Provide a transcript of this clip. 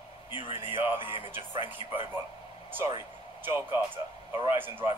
You really are the image of Frankie Beaumont. Sorry, Joel Carter, Horizon Drive.